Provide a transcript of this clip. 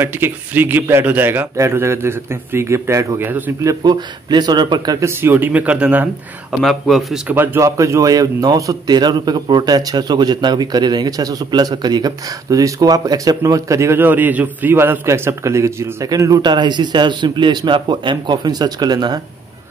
एक free gift add हो जाएगा, देख सकते हैं free gift add हो गया है। तो सिंपली आपको प्लेस ऑर्डर पर करके COD में कर देना है। और मैं आपको फिर इसके बाद जो आपका जो है 913 रुपये का प्रोडक्ट है, 600 को जितना भी करे रहेंगे, 600 से प्लस का करिएगा, तो इसको आप एक्सेप्ट मत करिएगा जो, और ये जो फ्री वाला उसको एक्सेप्ट कर लीजिएगा। जीरो सेकंड लूट आ रहा है इसी से। सिंपली इसमें आपको M coffin search कर लेना है।